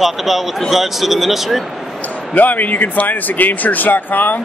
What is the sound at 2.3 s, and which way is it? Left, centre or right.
Speech, left.